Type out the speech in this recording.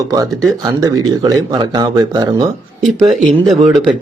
பார்த்துட்டு அந்த வீடியோக்களையும் மறக்காம போய் பாருங்க. இப்போ இந்த வீடு பற்றி.